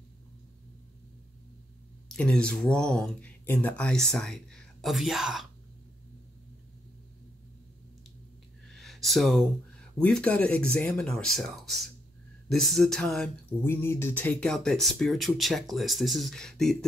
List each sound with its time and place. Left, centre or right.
2.0 s speech: centre
8.6 s speech: centre